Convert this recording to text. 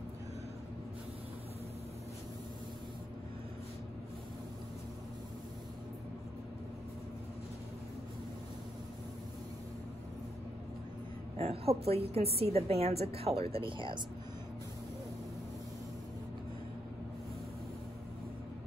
Hopefully you can see the bands of color that he has.